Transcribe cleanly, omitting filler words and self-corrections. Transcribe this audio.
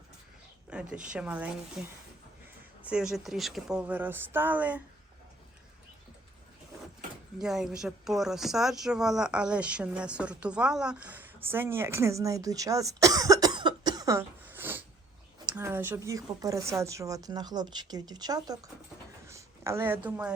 Ну, і тут ще маленькі. Ці вже трішки повиростали. Я їх вже порозсаджувала, але ще не сортувала. Все ніяк не знайду час, щоб їх попересаджувати на хлопчиків, дівчаток. Але я думаю,